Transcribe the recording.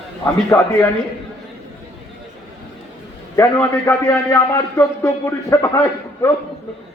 আমি কাদিয়ানি কেন? আমি কাদিয়ানি? আমার 14 পুরুষে ভাই।